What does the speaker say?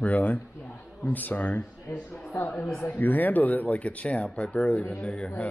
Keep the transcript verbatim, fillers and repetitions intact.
Really? Yeah. I'm sorry. It felt, it was like... You handled it like a champ. I barely even knew you had.